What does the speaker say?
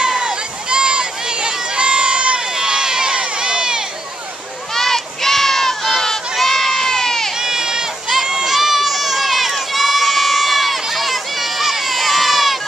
Let's go, CHS! Let's go, Let's go, CHS!